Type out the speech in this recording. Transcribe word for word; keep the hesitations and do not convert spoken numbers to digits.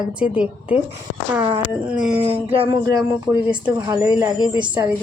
লাগছে দেখতে। আর গ্রাম্য গ্রাম্য পরিবেশ তো ভালোই লাগে বেশ চারিদিকে।